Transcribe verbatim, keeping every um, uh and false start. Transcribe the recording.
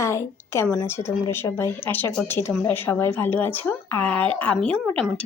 High, কেমন আছো তোমরা সবাই? আশা করছি তোমরা সবাই ভালো আছো, আর আমিও মোটামুটি।